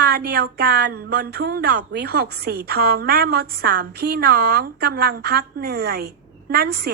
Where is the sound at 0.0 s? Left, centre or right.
Right.